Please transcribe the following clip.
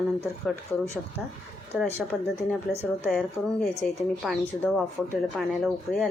नंतर कट करू शकता. तर अशा पद्धतीने आपलं सर्व तयार करून घ्यायचं आहे. इथे मी पाणीसुद्धा वाफवत ठेवलं, पाण्याला उकळी.